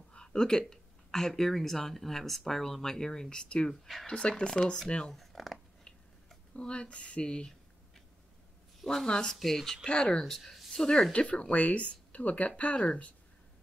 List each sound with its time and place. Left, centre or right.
0.1 s speech: left
3.8 s speech: centre
4.1 s speech: left
5.1 s speech: centre
6.5 s speech: left
8.8 s speech: centre
9.8 s speech: left
10.2 s speech: centre
11.1 s speech: left